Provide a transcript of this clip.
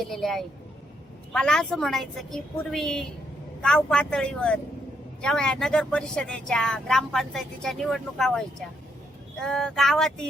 केलेले आहे. मला असं म्हणायचं की पूर्वी गाव पातळीवर जेव्हा या नगर परिषदेच्या, ग्रामपंचायतीच्या निवडणुका व्हायच्या, तर गावातील